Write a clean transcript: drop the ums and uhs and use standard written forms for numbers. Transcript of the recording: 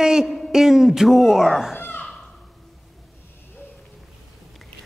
May endure.